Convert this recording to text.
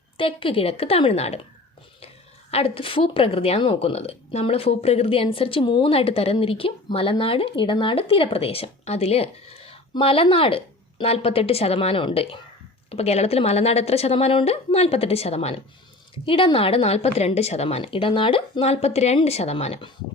തെക്ക് കിഴക്ക് തമിഴ്നാട്. അടുത്ത് ഭൂപ്രകൃതിയാണ് നോക്കുന്നത്. നമ്മൾ ഭൂപ്രകൃതി അനുസരിച്ച് മൂന്നായിട്ട് തരംതിരിക്കും: മലനാട്, ഇടനാട്, തീരപ്രദേശം. അതിൽ മലനാട് 48% ഉണ്ട്. അപ്പോൾ കേരളത്തിൽ മലനാട് എത്ര ശതമാനമുണ്ട്? 48%. ഇടനാട് 42%. ഇടനാട് 42%.